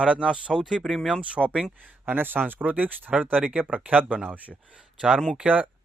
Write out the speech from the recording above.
ભારતના સૌથી premium shopping અને સાંસ્કૃતિક સ્થળ તરીકે પ્રખ્યાત બનાવશે. ચાર મુખ્ય.